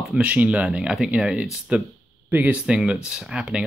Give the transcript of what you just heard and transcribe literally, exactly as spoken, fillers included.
Machine learning. I think, you know, it's the biggest thing that's happening.